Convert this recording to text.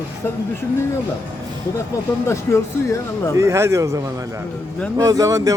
Sen düşündüğün yollar. Bırak vatandaş görsün ya Allah Allah. İyi hadi o zaman Ali abi. Ben ne O zaman devam.